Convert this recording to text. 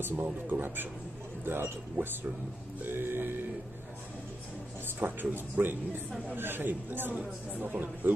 Amount of corruption that Western structures bring shamelessly, not only to